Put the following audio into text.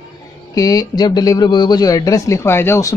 कि जब delivery boy को जो एड्रेस लिखवाया जाए उस।